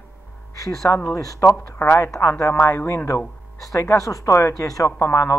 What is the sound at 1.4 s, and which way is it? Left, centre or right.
Speech, left.